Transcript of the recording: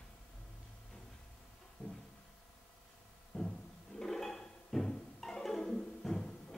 (no speech)